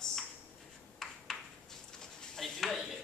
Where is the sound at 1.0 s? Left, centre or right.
Centre.